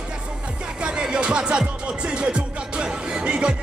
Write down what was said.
계속 날 깎아내려봤자 더 멋지게 조각돼. 이건.